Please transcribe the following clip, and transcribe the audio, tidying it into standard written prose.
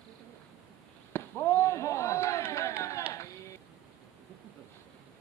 ボール。